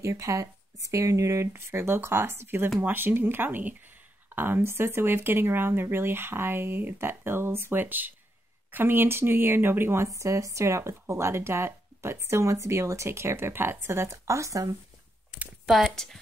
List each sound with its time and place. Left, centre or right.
0.0 s speech: right
1.5 s speech: right
10.0 s speech: right
15.6 s speech: centre